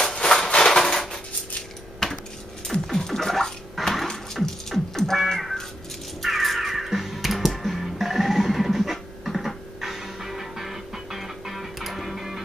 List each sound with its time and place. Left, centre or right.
0.1 s a sound: left
0.6 s a sound: centre
2.0 s cutlery: centre
2.7 s scratching: centre
4.1 s music: centre
6.2 s music: centre